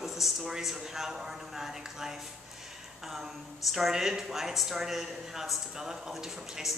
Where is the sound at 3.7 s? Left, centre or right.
Centre.